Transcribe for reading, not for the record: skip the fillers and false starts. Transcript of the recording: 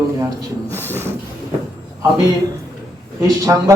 নিয়ে আসছিল। আমি এই সাংবাদিক।